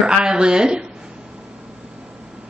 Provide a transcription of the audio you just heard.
Eyelid.